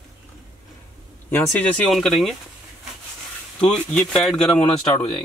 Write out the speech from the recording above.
यहाँ से जैसे ऑन करेंगे तो ये पैड गर्म होना स्टार्ट हो जाएंगे।